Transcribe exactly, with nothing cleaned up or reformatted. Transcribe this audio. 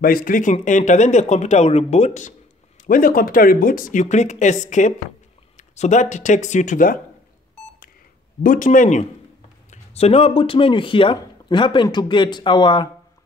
By clicking enter, then the computer will reboot. When the computer reboots, you click escape. So that takes you to the boot menu. So in our boot menu here, we happen to get our